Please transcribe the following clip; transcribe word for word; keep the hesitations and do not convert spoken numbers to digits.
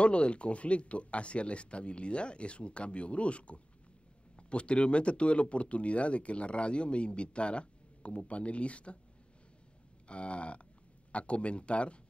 Solo del conflicto hacia la estabilidad es un cambio brusco. Posteriormente tuve la oportunidad de que la radio me invitara como panelista a, a comentar.